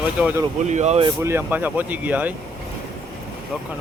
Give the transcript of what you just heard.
વચ્ચે ચલો ભૂલિયો આવે, ભૂલિયામાં પાછા પહોંચી ગયા હોય. લોખંડ.